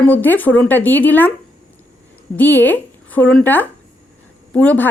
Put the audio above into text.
মধ্যে ফোড়নটা দিয়ে দিলাম। দিয়ে ফোড়নটা পুরো।